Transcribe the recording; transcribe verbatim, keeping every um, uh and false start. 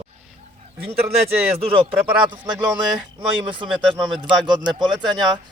W internecie jest dużo preparatów na glony, no i my w sumie też mamy dwa godne polecenia.